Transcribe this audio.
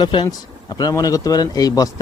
Friends, আপনারা মনে করতে পারেন এই বস্তা।